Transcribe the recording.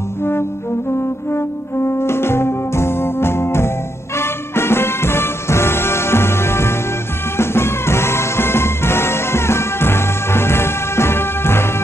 (no speech)